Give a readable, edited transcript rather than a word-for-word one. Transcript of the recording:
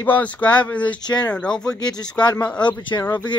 Keep on subscribing to this channel. Don't forget to subscribe to my other channel. Don't forget.